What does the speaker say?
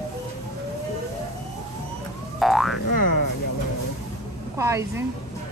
Ah, galera. Quase.